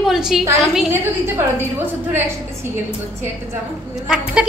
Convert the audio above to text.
বলছি আমি কিনে তো দিতে পারো, 1.5 বছর ধরে একসাথে সিরিয়াল করছি, একটা জামা কিনে দাও। একটা।